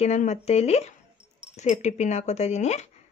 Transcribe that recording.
ನಾನು ಮತ್ತೆ ಇಲ್ಲಿ ಸೇಫ್ಟಿ ಪಿನ್ ಹಾಕೋತಾ ಇದ್ದೀನಿ.